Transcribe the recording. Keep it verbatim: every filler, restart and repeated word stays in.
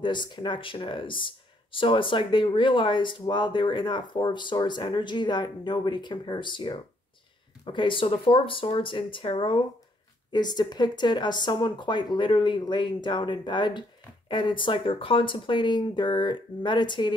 This connection is. So it's like they realized while they were in that Four of Swords energy that nobody compares to you. Okay, so the Four of Swords in tarot is depicted as someone quite literally laying down in bed. And it's like they're contemplating, they're meditating.